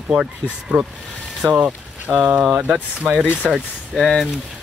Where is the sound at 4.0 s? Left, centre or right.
Centre.